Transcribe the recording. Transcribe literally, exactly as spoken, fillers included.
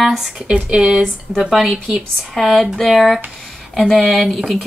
Mask. It is the Bunny Peeps head there, and then you can